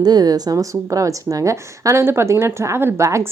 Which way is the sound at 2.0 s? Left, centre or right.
Right.